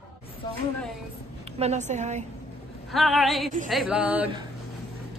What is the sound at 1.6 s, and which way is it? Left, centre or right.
Speech, centre.